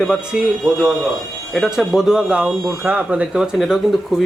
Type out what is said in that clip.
পাচ্ছি এটা হচ্ছে বদুয়া গাউন বোরখা, আপনারা দেখতে পাচ্ছেন এটাও কিন্তু খুবই।